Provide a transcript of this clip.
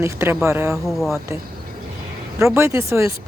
Них треба реагувати. Робити свою справу.